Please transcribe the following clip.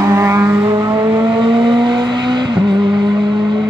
(no speech)